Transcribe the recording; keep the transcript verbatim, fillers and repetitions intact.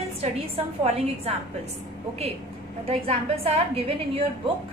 Study some following examples. Okay, the examples are given in your book.